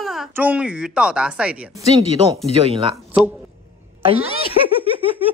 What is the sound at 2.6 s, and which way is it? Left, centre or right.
Speech, right.